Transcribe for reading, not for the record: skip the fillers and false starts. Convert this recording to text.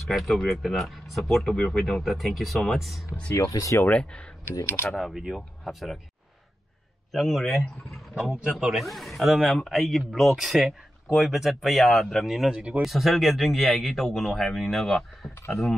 Subscribe ꯇꯧꯕꯤꯔꯛꯇꯅ support ꯇꯧꯕꯤꯔꯛꯄꯒꯤꯗꯃꯛꯇ thank you so much. ꯁꯤ office ꯌꯧꯔꯦ, ꯍꯧꯖꯤꯛ ꯃꯈꯥ ꯇꯥꯕ ꯚꯤꯗꯤꯑꯣ ꯍꯥꯞꯆꯔꯛꯀꯦ। ꯆꯪꯉꯨꯔꯦ, ꯑꯃꯨꯛ ꯆꯠꯇꯧꯔꯦ। ꯑꯗꯣ ꯃꯌꯥꯝ ꯑꯩꯒꯤ ꯕ꯭ꯂꯣꯒꯁꯦ ꯀꯣꯏꯕ ꯆꯠꯄ ꯌꯥꯗ꯭ꯔꯕꯅꯤꯅ ꯍꯧꯖꯤꯛꯇꯤ ꯑꯩꯈꯣꯏ ꯁꯣꯁꯦꯜ ꯒꯦꯗꯔꯤꯡꯁꯦ ꯌꯥꯔꯤꯈꯩ ꯇꯧꯒꯅꯨ ꯍꯥꯏꯕꯅꯤꯅꯀꯣ ꯑꯗꯨꯝ।